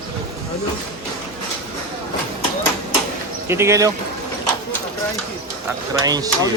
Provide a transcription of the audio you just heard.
किती गेले हो? 1180.